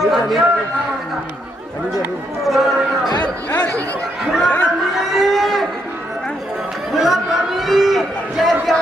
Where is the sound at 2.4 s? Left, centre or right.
Centre.